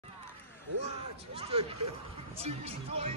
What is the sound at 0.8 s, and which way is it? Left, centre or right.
Speech, centre.